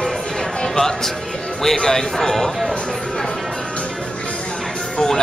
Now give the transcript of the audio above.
But we're going for full.